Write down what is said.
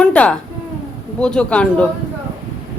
কোনটা বোঝো কাণ্ড।